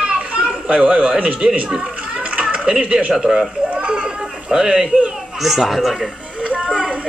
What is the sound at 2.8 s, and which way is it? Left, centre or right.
Speech, right.